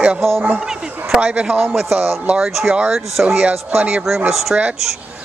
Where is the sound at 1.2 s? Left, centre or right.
Right.